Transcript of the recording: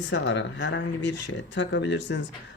Bilgisayara, herhangi bir şeye takabilirsiniz.